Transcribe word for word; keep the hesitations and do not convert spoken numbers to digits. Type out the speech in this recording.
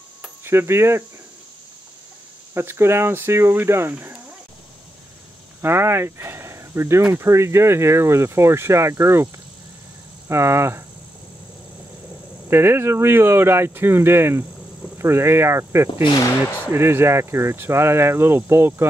Should be it. Let's go down and see what we done. All right, we're doing pretty good here with a four-shot group. Uh, that is a reload I tuned in for the A R fifteen, and it's, it is accurate. So out of that little bolt gun.